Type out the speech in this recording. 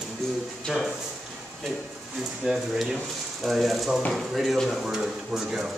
Good. Okay, you have the radio? Yeah, tell them radio that we're a go.